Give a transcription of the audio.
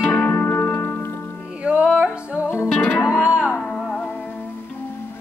You're so far.